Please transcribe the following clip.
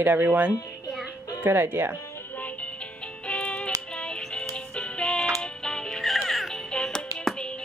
Everyone. Yeah. Good idea.